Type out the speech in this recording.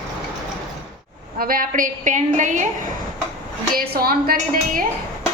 હવે આપણે એક પેન લઈએ, ગેસ ઓન કરી દઈએ.